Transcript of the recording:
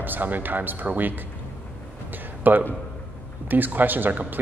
How many times per week? But these questions are completely